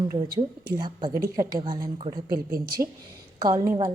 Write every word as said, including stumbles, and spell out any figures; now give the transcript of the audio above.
రోజు ఇలా పగడి కట్టే వాళ్ళని కూడా పిలిపించి కాలనీ వాళ్ళ.